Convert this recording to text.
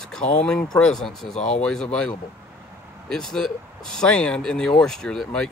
Calming presence is always available. It's the sand in the oyster that makes